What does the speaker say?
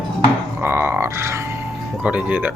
আর ঘরে গিয়ে দেখ।